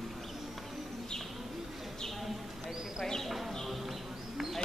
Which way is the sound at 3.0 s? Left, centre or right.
Centre.